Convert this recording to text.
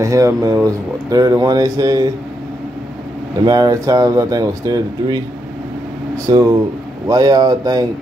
Hillman was 31, they said. The Maritimes, I think, was 33. So why y'all think